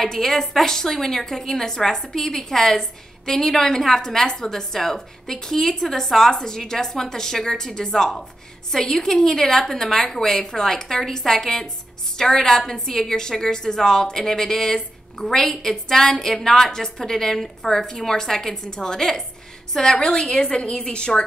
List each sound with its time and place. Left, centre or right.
0.0 s a woman's voice: centre